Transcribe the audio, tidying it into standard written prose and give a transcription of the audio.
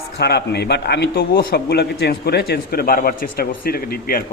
খারাপ নেই, বাট আমি তবুও সবগুলোকে চেঞ্জ করে চেঞ্জ করে বারবার চেষ্টা করছি এটাকে রিপেয়ার।